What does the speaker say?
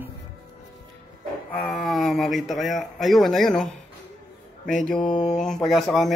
Makita kaya. Ayun, ayun oh. Medyo pag-asa camera.